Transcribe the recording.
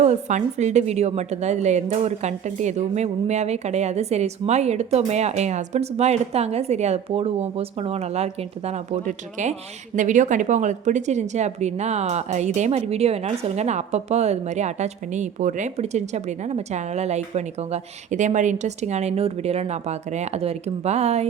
ஒரு fun filled video மட்டும்தான். இதில் எந்த ஒரு கண்டென்ட் எதுவுமே உண்மையாகவே கிடையாது. சரி சும்மா எடுத்தோமே, என் ஹஸ்பண்ட் சும்மா எடுத்தாங்க, சரி அதை போடுவோம், போஸ்ட் பண்ணுவோம், நல்லா இருக்கேன்ட்டு தான் நான் போட்டுட்ருக்கேன். இந்த வீடியோ கண்டிப்பாக உங்களுக்கு பிடிச்சிருந்துச்சி அப்படின்னா இதே மாதிரி வீடியோ வேணாலும் சொல்லுங்கள், நான் அப்பப்போ இது மாதிரி அட்டாச் பண்ணி போடுறேன். பிடிச்சிருந்துச்சி அப்படின்னா நம்ம சேனலை லைக் பண்ணிக்கோங்க. இதே மாதிரி இன்ட்ரெஸ்டிங்கான இன்னொரு வீடியோவில் நான் பார்க்குறேன். அது வரைக்கும் பாய்.